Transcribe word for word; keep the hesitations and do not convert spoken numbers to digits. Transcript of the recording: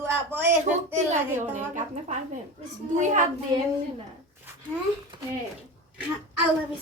শক্তি লাগে অনেক, আপনি পারবেন? দুই হাত দিয়ে, এমনি না। হ্যাঁ। হ্যাঁ। আল্লাহ।